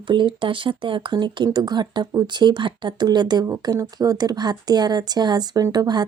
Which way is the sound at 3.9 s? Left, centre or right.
Right.